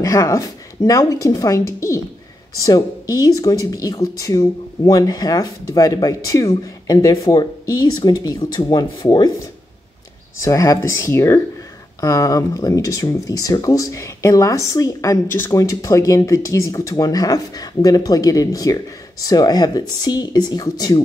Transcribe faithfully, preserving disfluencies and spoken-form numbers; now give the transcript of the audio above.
Half. Now we can find E. So E is going to be equal to one half divided by two, and therefore E is going to be equal to one fourth. So I have this here. Um, let me just remove these circles. And lastly, I'm just going to plug in the D is equal to one half. I'm gonna plug it in here. So I have that C is equal to